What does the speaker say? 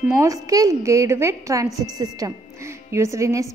Small-scale guideway transit system used in a